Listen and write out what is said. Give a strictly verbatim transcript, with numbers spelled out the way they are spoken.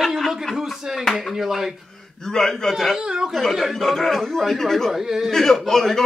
You look at who's saying it, and you're like, You right, you got that. Yeah, yeah, okay, yeah, you got that, you got that. no, no, no, you're right, you're right, you're right. Yeah, yeah, yeah. No, Hold on, you